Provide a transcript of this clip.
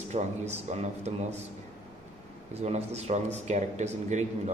Strong. He's one of the strongest characters in Greek.